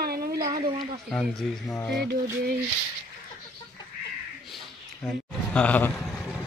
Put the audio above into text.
ایہنوں وی لاواں دوواں پاسے۔ ہاں جی، سنا۔ ایہہ ڈوڈے۔ ہاں۔